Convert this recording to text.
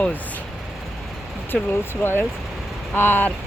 হচ্ছে Rolls Royce. আর।